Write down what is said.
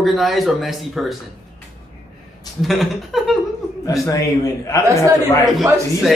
Organized or messy person? That's not even. I don't have to That's not even a write. question.